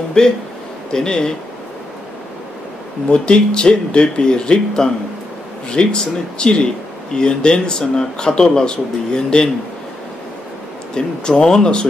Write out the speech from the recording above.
པས། དེ་ནས་མུ་སྟེགས་བྱེད་འདོད་པའི་རིགས་དང་། རིགས་ཟེར་ན་སྤྱི་རེད། ཡོན་ཏན་ཟེར་ན་ཁ་དོག་ལ་སོགས་པའི་ཡོན་ཏན། དེ་ནས་འགྲོ་འོང་ལ་སོགས།